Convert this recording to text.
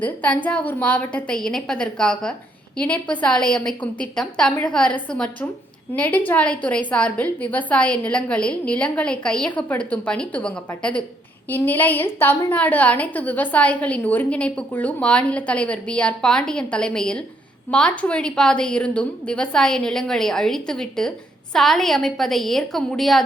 தஞ்சாவூர் மாவட்டத்தை இணைப்பதற்காக இணைப்பு சாலை அமைக்கும் திட்டம் தமிழக அரசு மற்றும் நெடுஞ்சாலைத்துறை சார்பில் விவசாய நிலங்களில் நிலங்களை கையகப்படுத்தும் பணி துவங்கப்பட்டது. இந்நிலையில் தமிழ்நாடு அனைத்து விவசாயிகளின் ஒருங்கிணைப்பு குழு மாநில தலைவர் BR Pandian தலைமையில் மாற்று வழிப்பாதை இருந்தும் விவசாய நிலங்களை அழித்துவிட்டு சாலை அமைப்பதை ஏற்க முடியாது.